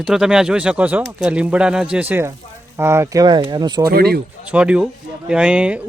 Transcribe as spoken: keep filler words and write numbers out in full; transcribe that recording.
મિત્રો, તમે આ જોઈ શકો છો કે લીમડાના જે છે, આ કહેવાય એનું છોડિયું છોડિયું એ અહીં.